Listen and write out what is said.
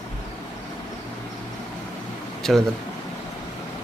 ছেড়ে দেন।